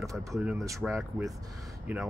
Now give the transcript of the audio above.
If I put it in this rack with, you know,